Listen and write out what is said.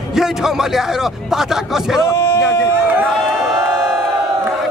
यही ठाउँमा ल्याएर पाता कसेर।